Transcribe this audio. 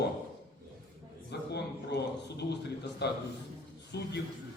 Закон про судоустрій та статус суддів.